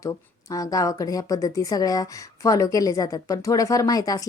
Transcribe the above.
गावाकडे ह्या पद्धती सगळ्या फॉलो केल्या जातात, पण थोड्याफार माहीत असल्या.